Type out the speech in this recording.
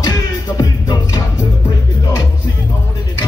The beat don't stop till the break of dawn. Sing it on and on.